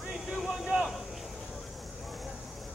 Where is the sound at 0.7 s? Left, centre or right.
Right.